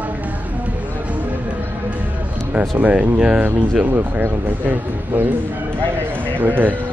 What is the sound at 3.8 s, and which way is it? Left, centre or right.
Speech, right.